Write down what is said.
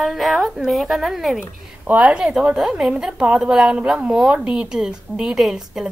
ආවොත් මේක නම් නෙවෙයි. ඔයාලට එතකොට මේ මෙතන පහත බලා ගන්න පුළුවන් more details කියලා.